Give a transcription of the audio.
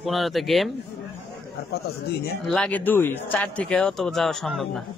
15-তে game. আর কত আছে? 2 না? লাগে 2, 4 থেকে অত যাওয়া সম্ভব না।